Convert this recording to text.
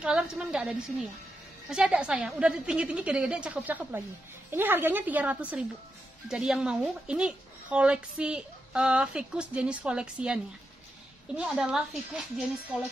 Color cuman nggak ada di sini ya. Masih ada saya, udah tinggi-tinggi, gede-gede, cakep-cakep lagi. Ini harganya 300.000. Jadi yang mau, ini koleksi ficus jenis koleksian ya. Ini adalah ficus jenis koleksi.